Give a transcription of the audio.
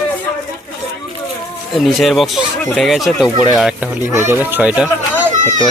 নিচের বক্স উঠে গেছে, তো উপরে আরেকটা হলেই হয়ে যাবে 6টা, দেখতে।